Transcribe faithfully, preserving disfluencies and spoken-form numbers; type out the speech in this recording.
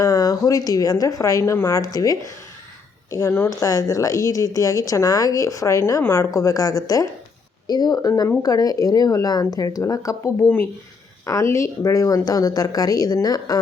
ಹುರಿತೀವಿ, ಅಂದರೆ ಫ್ರೈನ ಮಾಡ್ತೀವಿ. ಈಗ ನೋಡ್ತಾ ಇದ್ರಲ್ಲ, ಈ ರೀತಿಯಾಗಿ ಚೆನ್ನಾಗಿ ಫ್ರೈನ ಮಾಡ್ಕೋಬೇಕಾಗತ್ತೆ. ಇದು ನಮ್ಮ ಕಡೆ ಎರೆಹೊಲ ಅಂತ ಹೇಳ್ತೀವಲ್ಲ, ಕಪ್ಪು ಭೂಮಿ, ಅಲ್ಲಿ ಬೆಳೆಯುವಂಥ ಒಂದು ತರಕಾರಿ. ಇದನ್ನು.